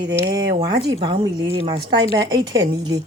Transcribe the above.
တယ်ဝါးချည်ဘောင်းဘီလေးတွေမှာစတိုင်ပန်အိတ်ထည့်နည်းလေး။